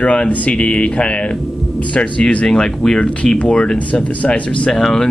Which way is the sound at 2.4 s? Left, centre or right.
Left.